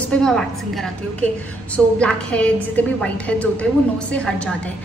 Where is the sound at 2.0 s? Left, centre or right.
Centre.